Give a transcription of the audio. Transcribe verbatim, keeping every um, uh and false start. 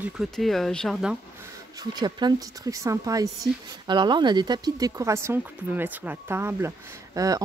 Du côté euh, jardin, je trouve qu'il y a plein de petits trucs sympas ici. Alors là, on a des tapis de décoration que vous pouvez mettre sur la table. Euh,